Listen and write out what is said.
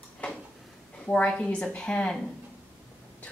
Or I could use a pen.